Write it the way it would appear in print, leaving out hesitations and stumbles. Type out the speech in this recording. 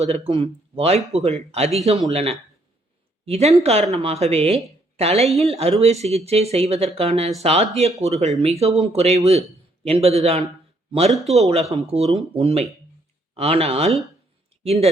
வதற்கும் வாய்ப்புகள் அதிகம் உள்ளன. இதன் காரணமாகவே தலையில் அறுவை சிகிச்சை செய்வதற்கான சாத்தியக்கூறுகள் மிகவும் குறைவு என்பதுதான் மருத்துவ உலகம் கூறும் உண்மை. ஆனால் இந்த